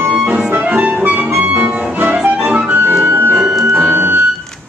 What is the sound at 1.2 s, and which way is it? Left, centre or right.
Music, centre.